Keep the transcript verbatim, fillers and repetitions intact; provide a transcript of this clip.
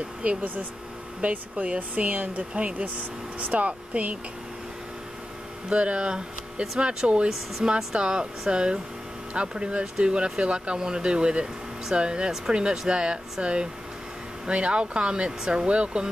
It was a, basically a sin to paint this stock pink, but uh, it's my choice, it's my stock, so I'll pretty much do what I feel like I want to do with it. So that's pretty much that. So, I mean, all comments are welcome.